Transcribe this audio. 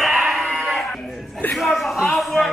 You guys are hard work.